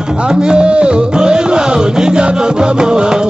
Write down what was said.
Àmì o. Olúwa ò ní jẹ́ kan gbọ́mọ wa.